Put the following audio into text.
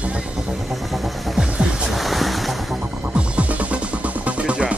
Good job.